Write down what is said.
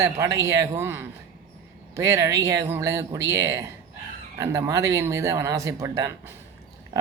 பாடகியாகவும் பேரழகியாகவும் விளங்கக்கூடிய அந்த மாதவியின் மீது அவன் ஆசைப்பட்டான்.